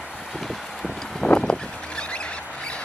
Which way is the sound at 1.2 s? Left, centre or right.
Centre.